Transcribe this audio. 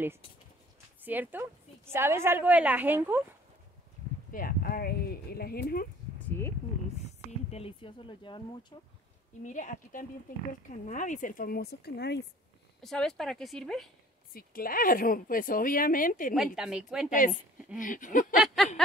¿Cierto? Sí, ¿Sabes algo del ajenjo? Vea, el ajenjo. Sí. Sí, delicioso, lo llevan mucho. Y mire, aquí también tengo el cannabis, el famoso cannabis. ¿Sabes para qué sirve? Sí, claro, pues obviamente. Cuéntame, cuéntame. Pues,